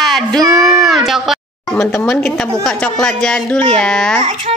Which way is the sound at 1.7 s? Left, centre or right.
Centre.